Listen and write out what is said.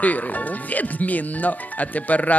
Відмінно. А тепер.